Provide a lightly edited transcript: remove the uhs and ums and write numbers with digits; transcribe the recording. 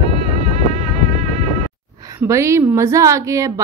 भाई मज़ा आ गया है।